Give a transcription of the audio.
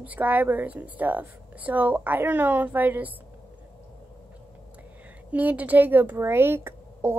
Subscribers and stuff. So I don't know if I just need to take a break.